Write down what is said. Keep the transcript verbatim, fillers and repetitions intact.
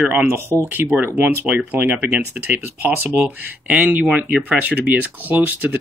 On the whole keyboard at once while you're pulling up against the tape as possible, and you want your pressure to be as close to the